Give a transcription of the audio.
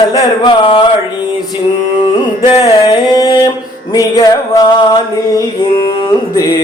மலர்வாழி சிந்த மிகவானில் இந்து.